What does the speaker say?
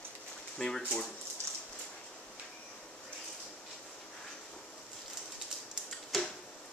Me recording.